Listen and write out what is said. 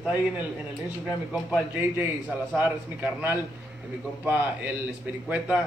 Está ahí en el Instagram mi compa JJ Salazar, es mi carnal, mi compa el Espericueta.